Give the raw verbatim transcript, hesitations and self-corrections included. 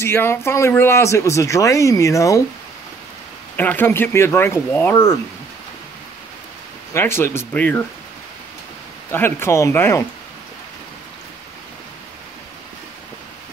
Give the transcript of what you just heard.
I finally realized it was a dream, you know. And I come get me a drink of water, and actually it was beer. I had to calm down.